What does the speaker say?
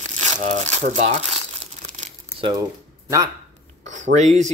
per box. So not crazy.